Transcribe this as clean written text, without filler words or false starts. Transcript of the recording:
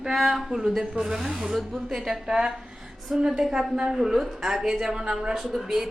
একটা হলুদের প্রোগ্রামে, হলুদ বলতে এটা একটা সুন্নতে খাতনার হলুদ। আগে যেমন আমরা শুধু বিয়ে